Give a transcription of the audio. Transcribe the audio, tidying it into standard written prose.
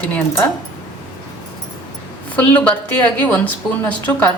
ಅಂತ. ಫುಲ್ಲು ಭರ್ತಿಯಾಗಿ 1 ಸ್ಪೂನಷ್ಟು ಖಾರದ.